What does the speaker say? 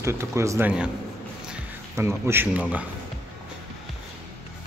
Стоит такое здание? Наверное, очень много.